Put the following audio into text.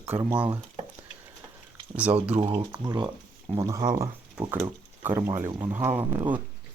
Кармали. Взяв другого кнура мангала, покрив кармалів мангалами. От.